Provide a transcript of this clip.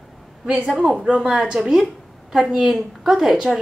Vị giám mục Roma cho biết, thoạt nhìn có thể cho.